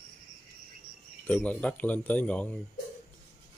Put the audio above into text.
Từ mặt đất lên tới ngọn.